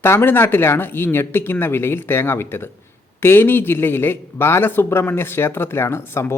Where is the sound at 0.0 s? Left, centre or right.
Left.